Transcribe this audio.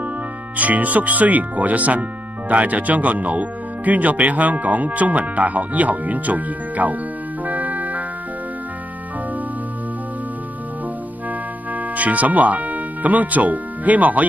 全叔雖然過咗身，但係就將個腦捐咗俾香港中文大學醫學院做研究。全嬸話咁樣做，希望可以。